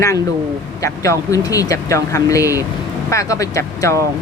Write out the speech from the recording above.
นั่งดูจับจองพื้นที่จับจองทำเล ป้าก็ไปจับจอง